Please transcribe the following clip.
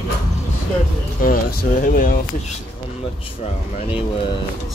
Alright, so here we are, fish on the tram. Any words?